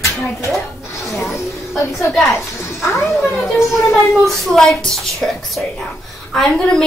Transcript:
Can I do it? Yeah. Okay, so guys, I'm gonna do one of my most liked tricks right now. I'm gonna make